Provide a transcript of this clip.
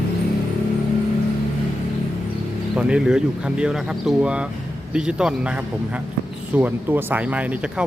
ตอนนี้เหลืออยู่คันเดียวนะครับ ตัวดิจิตอลนะครับผมฮะส่วนตัวสายไม้นี่จะเข้า